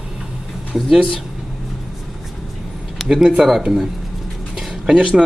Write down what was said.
Здесь видны царапины. Конечно,